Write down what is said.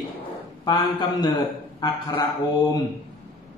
ปางกำเนิดอักขระโอม